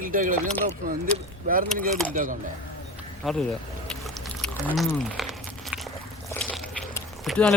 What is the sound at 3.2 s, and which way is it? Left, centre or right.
Speech, centre.